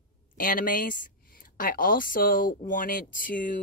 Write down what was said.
animes. I also wanted to